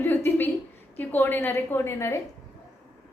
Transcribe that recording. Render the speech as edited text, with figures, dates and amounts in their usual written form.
होती मी की कोण येणार आहे, कोण येणार आहे.